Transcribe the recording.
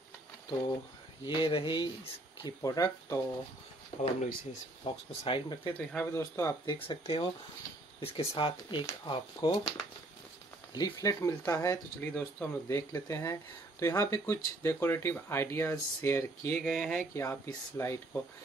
तो ये रही इसकी प्रोडक्ट। तो अब हम लोग इसे इस बॉक्स को साइड में रखते हैं। तो यहाँ पे दोस्तों आप देख सकते हो इसके साथ एक आपको लीफलेट मिलता है। तो चलिए दोस्तों हम लोग देख लेते हैं। तो यहाँ पे कुछ decorative ideas share किए गए हैं कि आप इस लाइट को